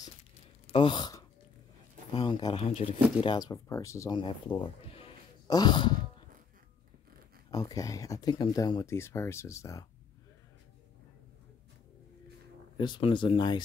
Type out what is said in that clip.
Ugh. I don't got $150 worth of purses on that floor. Ugh. Okay, I think I'm done with these purses, though. This one is a nice